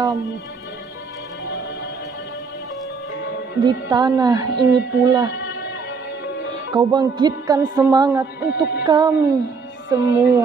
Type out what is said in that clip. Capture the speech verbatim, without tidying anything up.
Di tanah ini pula kau bangkitkan semangat untuk kami semua.